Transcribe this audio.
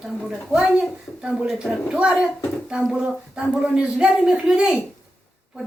Там були коні, там були трактори, там було незвідомих людей.